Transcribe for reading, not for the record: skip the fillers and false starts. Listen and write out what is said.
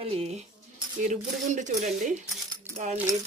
ఈ రుబ్బుడు గుండు చూడండి, బాగా.